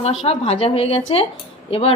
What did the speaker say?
আমার সব ভাজা হয়ে গেছে। এবার।